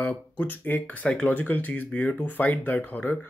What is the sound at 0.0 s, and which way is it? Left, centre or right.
Speech, left.